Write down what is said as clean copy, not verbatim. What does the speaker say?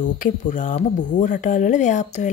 ලෝකෙ පුරාම බොහෝ රටවල් වල ව්‍යාප්ත වෙලා.